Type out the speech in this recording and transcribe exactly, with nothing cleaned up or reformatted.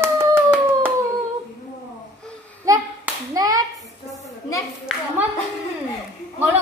Le next. Next. Man. Ngolo.